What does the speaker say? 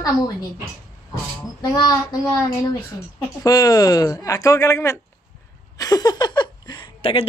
Tamu ini. Tengah tengah renovation. Fuh, aku kalau kemet. Tak.